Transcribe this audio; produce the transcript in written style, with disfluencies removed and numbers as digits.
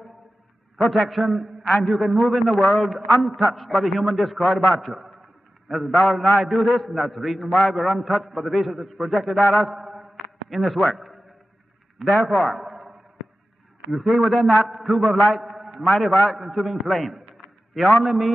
protection, and you can move in the world untouched by the human discord about you. Mrs. Ballard and I do this, and that's the reason why we're untouched by the visions that's projected at us in this work. Therefore, you see within that tube of light, mighty violet consuming flame, the only means